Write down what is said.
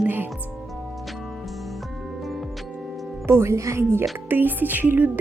Поглянь, як тисячі людей.